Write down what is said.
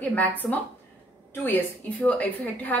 Okay, maximum 2 years. If you have